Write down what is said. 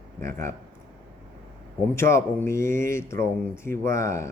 นะครับ ผมชอบองค์นี้ตรงที่ว่า